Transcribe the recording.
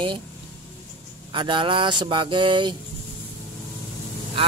Adalah sebagai.